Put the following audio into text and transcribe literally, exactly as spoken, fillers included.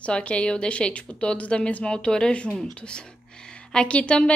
Só que aí eu deixei, tipo, todos da mesma autora juntos. Aqui também.